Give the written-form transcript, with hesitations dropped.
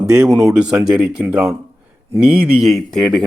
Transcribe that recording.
தேவனோடு சஞ்சரிக்கின்றான், நீதியை தேடுகின்றான்.